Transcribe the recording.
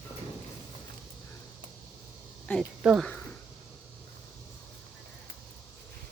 Ito.